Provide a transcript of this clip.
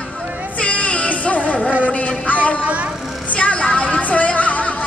只输日后，才来最后。